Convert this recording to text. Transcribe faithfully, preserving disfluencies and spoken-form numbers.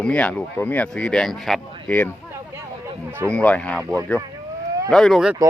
เมียลูกตัวเมียสีแดงชัดเจน อืมสูงร้อยห้าบวกอยู่ แล้วอีลูกจักตัว